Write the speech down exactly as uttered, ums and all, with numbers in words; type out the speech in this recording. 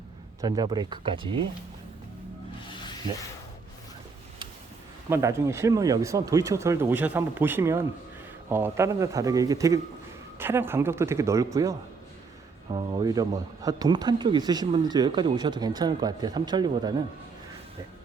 전자브레이크까지. 네. 한번 나중에 실물 여기서 도이치모터월드 오셔서 한번 보시면 어, 다른 데 다르게 이게 되게 차량 간격도 되게 넓고요. 어, 오히려 뭐 동탄 쪽 있으신 분들도 여기까지 오셔도 괜찮을 것 같아요. 삼천리보다는. 네.